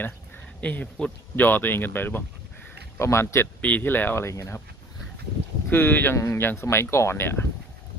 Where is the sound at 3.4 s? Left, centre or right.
Left.